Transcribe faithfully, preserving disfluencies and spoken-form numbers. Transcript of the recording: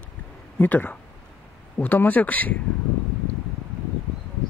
見たら、オタマジャクシ。